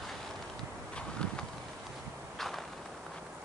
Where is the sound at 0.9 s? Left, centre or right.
Centre.